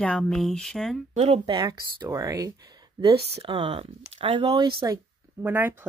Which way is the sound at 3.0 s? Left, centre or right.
Right.